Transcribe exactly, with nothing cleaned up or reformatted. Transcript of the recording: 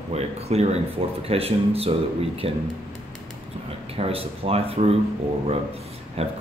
We're clearing fortification so that we can uh, carry supply through or uh, have